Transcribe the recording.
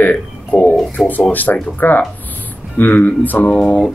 こう競争したりとか、その。